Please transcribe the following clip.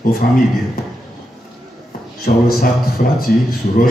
O familie. Și-au lăsat frații, surori.